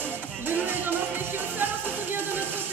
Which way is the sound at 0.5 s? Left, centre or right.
Right.